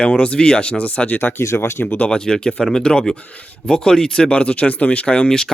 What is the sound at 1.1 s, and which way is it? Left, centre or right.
Speech, left.